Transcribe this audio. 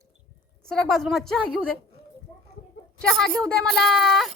सरक बाजूला, मला चहा घेऊ दे, चहा घेऊ दे मला.